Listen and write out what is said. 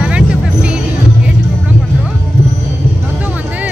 7 to 15 age குரூப்லாம் பண்ணுறோம். மொத்தம் வந்து.